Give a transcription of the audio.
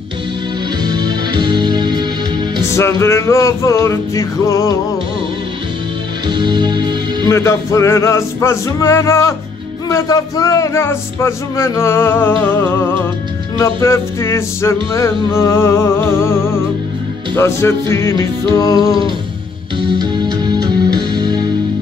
Σαν τρελό βορτικό, με τα φρένα σπασμένα, με τα φρένα σπασμένα, να πέφτεις σε μένα, θα σε θυμηθώ.